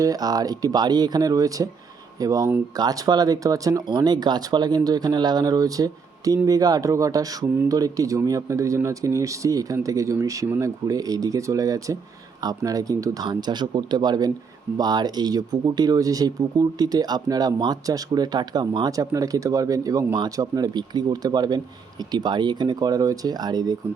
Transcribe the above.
আর একটি বাড়ি এখানে রয়েছে এবং গাছপালা দেখতে পাচ্ছেন, অনেক গাছপালা কিন্তু এখানে লাগানো রয়েছে। 3 বিঘা 18 কাঠা সুন্দর একটি জমি আপনাদের জন্য আজকে নিয়ে এসেছি। এখান থেকে জমির সীমানা ঘুরে এইদিকে চলে গেছে। আপনারা কিন্তু ধান চাষও করতে পারবেন। বা আর এই যে পুকুরটি রয়েছে, সেই পুকুরটিতে আপনারা মাছ চাষ করে টাটকা মাছ আপনারা খেতে পারবেন এবং মাছও আপনারা বিক্রি করতে পারবেন। একটি বাড়ি এখানে করা রয়েছে। আর এই দেখুন।